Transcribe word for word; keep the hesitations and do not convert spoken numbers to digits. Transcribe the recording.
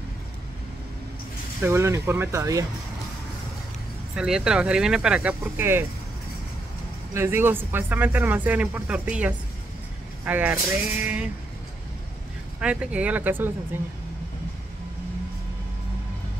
Traigo el uniforme todavía. Salí de trabajar y vine para acá porque, les digo, supuestamente nomás iba a venir por tortillas. Agarré. Ahorita que llegue a la casa les enseño.